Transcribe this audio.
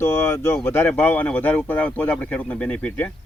તો જો વધારે ભાવ અને વધારે ઉત્પાદન આવે તો જ આપણે ખેડૂતને બેનિફિટ છે.